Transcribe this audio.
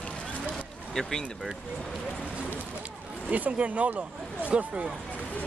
You're feeding the bird. Eat some granola. It's good for you.